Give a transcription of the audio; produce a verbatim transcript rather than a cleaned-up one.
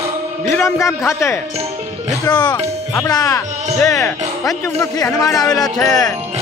વિરમગામ ખાતે મિત્રો આપણા જે પંચમુખી હનુમાન આવેલા છે.